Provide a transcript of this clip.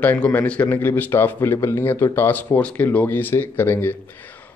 को मैनेज करने के लिए भी स्टाफ अवेलेबल नहीं है, तो टास्क फोर्स के लोग ही इसे करेंगे।